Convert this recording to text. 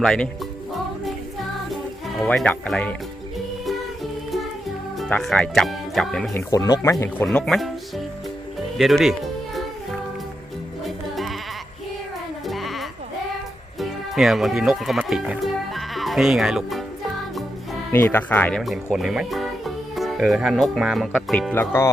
อะไรนี่ เอาไว้ดักอะไรเนี่ย ตาข่ายจับเนี่ยไม่เห็นขนนกไหมเห็นขนนกไหม เดี๋ยวดูดิ เนี่ยบางทีนกมันก็มาติดเนี่ย นี่ไงลูก นี่ตาข่ายเนี่ยมันเห็นขนไหม เออถ้านกมามันก็ติดแล้วก็